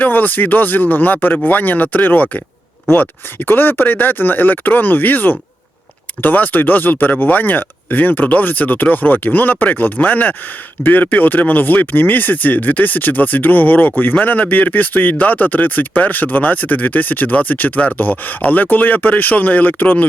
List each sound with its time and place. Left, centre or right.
0.0 s speech: left